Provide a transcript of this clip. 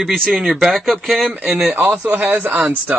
You'll be seeing your backup cam, and it also has OnStar.